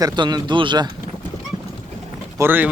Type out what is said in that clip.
То не дуже. Пориви.